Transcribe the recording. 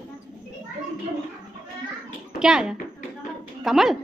क्या आया? कमल।